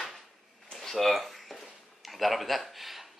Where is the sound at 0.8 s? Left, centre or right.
Centre.